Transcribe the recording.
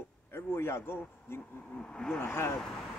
Everywhere y'all go, you're gonna have.